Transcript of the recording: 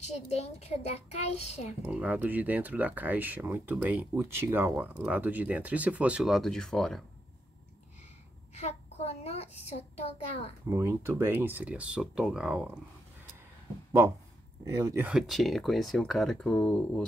De dentro da caixa. O lado de dentro da caixa, muito bem. Uchigawa, lado de dentro. E se fosse o lado de fora? Hako no sotogawa. Muito bem, seria sotogawa. Bom, eu conheci um cara que o